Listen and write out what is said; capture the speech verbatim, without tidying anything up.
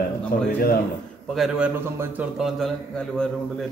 സൗകര്യം അതാണല്ലോ. ഇപ്പോൾ കരുവാരനെ സംബന്ധിച്ചിടത്തോളം വെച്ചാൽ കരുവാരക്കുണ്ടിൽ.